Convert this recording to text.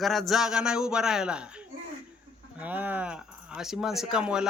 घरात जागा नाही उभा राहायला. हा, अशी माणसं कमवायला.